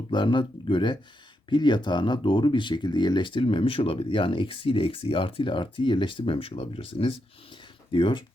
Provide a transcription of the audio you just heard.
Kutuplarına göre pil yatağına doğru bir şekilde yerleştirilmemiş olabilir. Yani eksi ile eksiyi, artı ile artıyı yerleştirmemiş olabilirsiniz diyor.